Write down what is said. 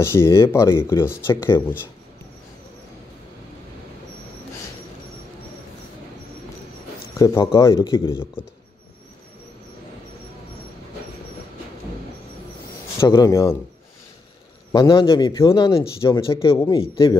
다시 빠르게 그려서 체크해보자. 그래프 아까 이렇게 그려졌거든. 자, 그러면 만나는 점이 변하는 지점을 체크해보면 이때.